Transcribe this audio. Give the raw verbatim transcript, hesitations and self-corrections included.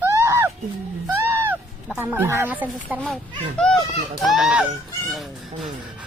Baka maangas ang sister mo. Ano?